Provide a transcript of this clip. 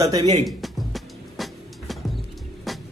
Bien.